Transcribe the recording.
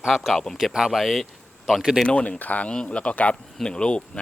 ภาพเก่าผมเก็บภาพไว้ตอนขึ้น dyno หนึ่งครั้ง แล้วก็กราฟหนึ่งรูปนะ